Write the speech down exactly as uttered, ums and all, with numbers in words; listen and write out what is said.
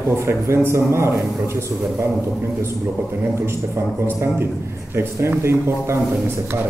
Cu o frecvență mare în procesul verbal întocmit de sublocotenentul Ștefan Constantin. Extrem de importantă mi se pare.